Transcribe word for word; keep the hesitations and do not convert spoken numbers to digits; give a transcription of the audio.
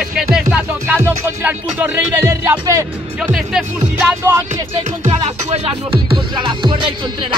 Es que te está tocando contra el puto rey del R A P. Yo te estoy fusilando aunque esté contra las cuerdas. No estoy contra las cuerdas y contra la